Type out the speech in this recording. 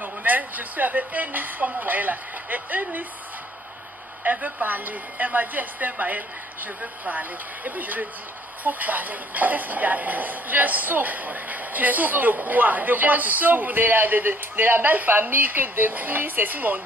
Camerounais, je suis avec Eunice, comme vous voyez là. Et Eunice, elle veut parler. Elle m'a dit, Esther Maël, je veux parler. Et puis je lui ai dit, faut parler. Qu'est-ce qu'il y a, Eunice? Je souffre. Tu souffres de quoi? De quoi Je tu souffre de la belle famille que depuis, c'est sur mon